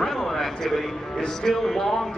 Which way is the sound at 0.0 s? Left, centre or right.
Centre.